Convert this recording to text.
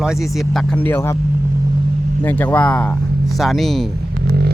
140 ตักคันเดียวครับ เนื่องจากว่าซานี่